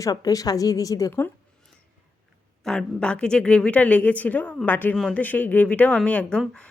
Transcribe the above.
সবটাই সাজিয়ে দিয়েছি দেখুন। আর বাকি যে গ্রেভিটা লেগেছিলো বাটির মধ্যে, সেই গ্রেভিটাও আমি একদম।